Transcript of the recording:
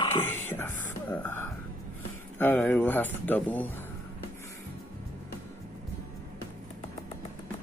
Okay, I don't know, it will have double.